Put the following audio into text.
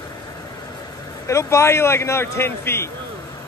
It'll buy you like another 10 feet.